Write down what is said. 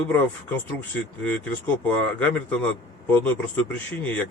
Вибрав конструкцію телескопа Гамільтона по одной простой причині, як